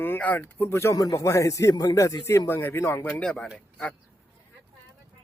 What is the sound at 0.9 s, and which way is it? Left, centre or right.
A man's voice, left.